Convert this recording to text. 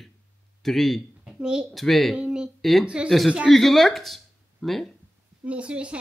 3, Nee. 2, Nee. 1. Is het u gelukt? Nee? Nee, zo is.